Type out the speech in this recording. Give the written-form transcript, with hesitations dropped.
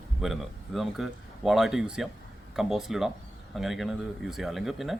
വരുന്നത്. ഇത് നമുക്ക് വളമായിട്ട് യൂസ് ചെയ്യാം, കമ്പോസ്റ്റിലിടാം, അങ്ങനെയൊക്കെയാണ് ഇത് യൂസ് ചെയ്യുക. അല്ലെങ്കിൽ പിന്നെ